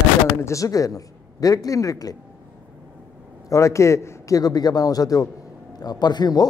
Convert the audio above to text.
जाँदैन, जेसुकै हेर्नुहोस्, डिरेक्टली इन्डिरेक्टली। एउटा के को विज्ञापन आउँछ, त्यो पर्फ्युम हो।